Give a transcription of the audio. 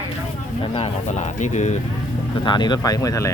ด้านหน้าของตลาดนี่คือสถานีรถไฟห้วยแถลง